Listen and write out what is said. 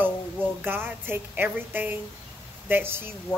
So will God take everything that she worked?